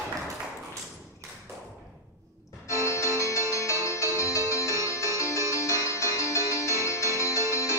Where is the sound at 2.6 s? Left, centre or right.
Left.